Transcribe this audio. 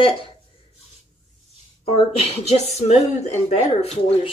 That are just smooth and better for your